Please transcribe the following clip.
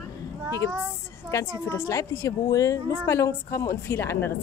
Hier gibt es ganz viel für das leibliche Wohl, Luftballons kommen und viele andere.